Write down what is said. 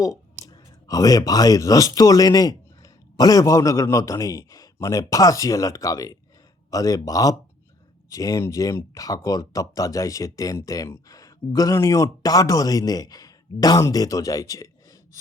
હવે ભાઈ રસ્તો લેને, ભલે ભાવનગરનો ધણી મને ફાંસીએ લટકાવે. અરે બાપ, જેમ જેમ ઠાકોર તપતા જાય છે તેમ તેમ ગરણીયો ટાઢો રહીને ડામ દેતો જાય છે.